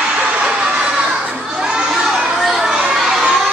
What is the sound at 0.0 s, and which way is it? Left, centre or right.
Vehicle, right.